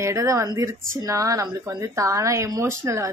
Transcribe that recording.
இடத்த வந்துருச்சுன்னா நம்மளுக்கு வந்து தானாக எமோஷ்னல்.